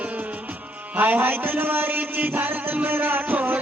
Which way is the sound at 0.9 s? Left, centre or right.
Right.